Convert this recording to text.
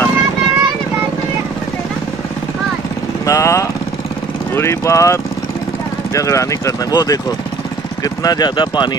ना बुरी बात, झगड़ा नहीं करना। वो देखो कितना ज्यादा पानी।